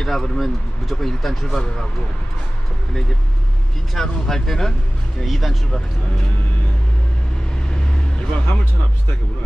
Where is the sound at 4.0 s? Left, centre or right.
Centre.